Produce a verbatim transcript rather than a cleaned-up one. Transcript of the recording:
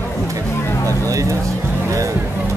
Congratulations. Yeah.